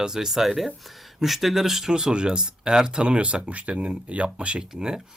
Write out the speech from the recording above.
Vesaire. Müşterilere şunu soracağız. Eğer tanımıyorsak müşterinin yapma şeklini.